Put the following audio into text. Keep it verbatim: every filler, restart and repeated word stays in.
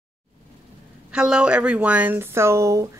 Hello everyone. So